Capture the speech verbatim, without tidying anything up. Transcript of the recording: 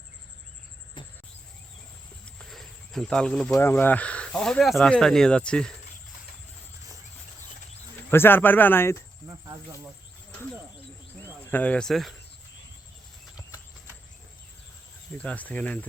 তালগুলো বয়ে আমরা রাস্তায় নিয়ে যাচ্ছি। হয়েছে, আর পারবে না? হয়ে গেছে, গাছ থেকে নেন।